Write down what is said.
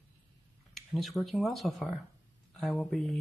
And it's working well so far. I will be